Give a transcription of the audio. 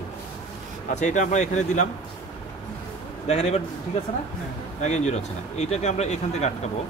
আচ্ছা, এটা আমরা এখানে দিলাম, দেখেন এবার ঠিক আছে না? নাকি ইনজুরি হচ্ছে না। এইটাকে আমরা এখান থেকে আটকাবো।